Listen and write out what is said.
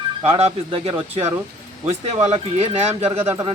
Card office దగ్గర వచ్చారు. వస్తే వాళ్ళకి ఏ న్యాయం జరగదంటారు.